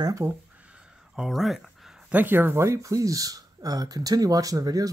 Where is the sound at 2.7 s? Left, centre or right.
Right.